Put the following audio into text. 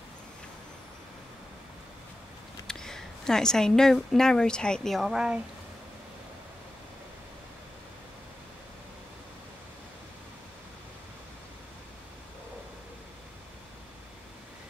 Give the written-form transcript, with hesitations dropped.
Now it's saying no, now rotate the RA.